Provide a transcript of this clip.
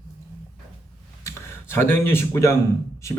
사도행전 19장